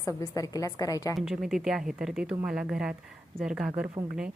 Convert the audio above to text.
26 तारखेलाच करायची आहे. पंचमी तिथी आहे तर ती तुम्हाला घरात जर घागर फुंकणे.